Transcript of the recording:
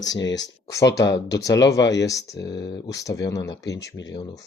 Kwota docelowa jest ustawiona na 5 milionów.